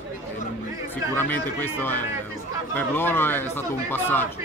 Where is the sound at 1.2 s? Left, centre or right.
Centre.